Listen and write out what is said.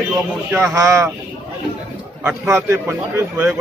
युवा मोर्चा हा 18 ते 25.